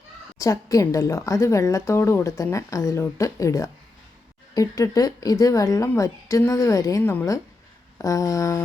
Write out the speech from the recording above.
ചക്കയുണ്ടല്ലോ, അത് വെള്ളത്തോടു കൂടെ തന്നെ അതിലോട്ട് ഇടുക. ഇട്ടിട്ട് ഇത് വെള്ളം വറ്റുന്നത് വരെയും നമ്മൾ.